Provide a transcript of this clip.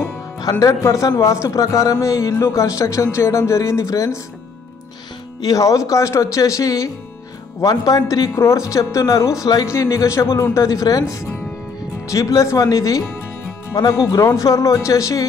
100% వాస్తు ప్రకారమే ఇల్లు కన్స్ట్రక్షన్ చేయడం జరిగింది ఫ్రెండ్స్. ఈ హౌస్ కాస్ట్ వచ్చేసి 1.3 క్రోర్స్ చెప్తున్నారు. స్లైట్లీ నెగోషియబుల్ ఉంటుంది ఫ్రెండ్స్. G+1 ఇది. మనకు గ్రౌండ్ ఫ్లోర్లో వచ్చేసి.